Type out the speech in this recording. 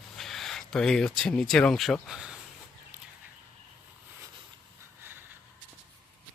তো এই হচ্ছে নিচের অংশ।